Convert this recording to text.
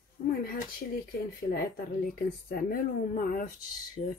المهم هادشي اللي كاين في العطر اللي كنستعمل، وما عرفتش.